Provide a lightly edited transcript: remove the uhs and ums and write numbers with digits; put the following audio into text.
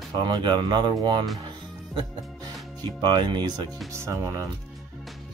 Finally got another one. Keep buying these, I keep selling them.